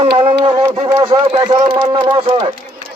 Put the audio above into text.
মাননীয় মন্ত্রী মহাশয়, বেচারাম মান্না মহাশয়।